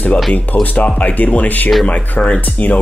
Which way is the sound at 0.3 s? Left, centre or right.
Left.